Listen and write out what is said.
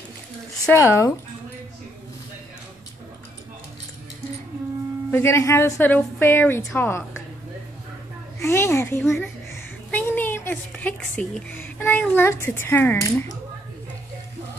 So, we're gonna have this little fairy talk. Hey everyone, my name is Pixie, and I love to turn.